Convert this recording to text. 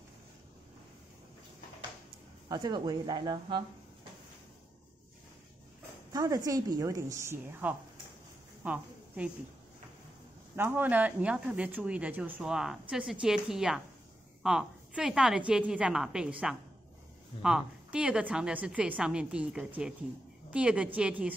好，这个尾来了哈，它的这一笔有点斜哈，好，这一笔。然后呢，你要特别注意的就是说啊，这是阶梯呀，哦，最大的阶梯在马背上，好，第二个长的是最上面第一个阶梯，第二个阶梯。